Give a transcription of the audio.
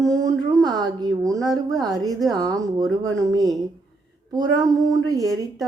மூன்றும் ஆகி உணர்வு அரிது ஆம் ஒருவனுமே புறமூன்று எரித்த.